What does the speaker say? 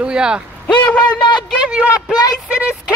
Hallelujah. He will not give you a place in his